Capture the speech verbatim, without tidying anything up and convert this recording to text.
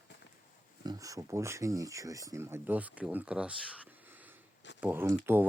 Ну що, більше нічого знімати. Доски вон краш погрунтовані.